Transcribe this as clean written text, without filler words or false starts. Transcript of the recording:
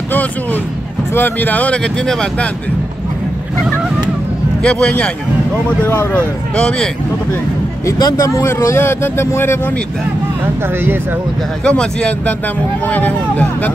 Todos sus admiradores, que tiene bastante. ¿Qué fue, ñaño? ¿Cómo te va, brother? ¿Todo bien? Todo bien. Y tantas mujeres, rodeadas de tantas mujeres bonitas. Tantas bellezas juntas aquí. ¿Cómo hacían tantas mujeres juntas?